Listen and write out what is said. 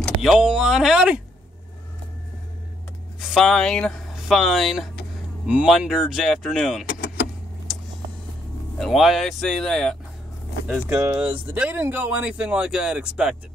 Yolan howdy. Fine, fine Monday afternoon. And why I say that is because the day didn't go anything like I had expected.